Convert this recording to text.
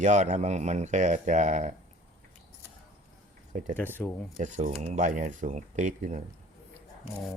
ยอดนะมันก็จะ จะสูง จะสูงใบเนี่ยสูงปี๊ดขึ้นเลย อ๋อ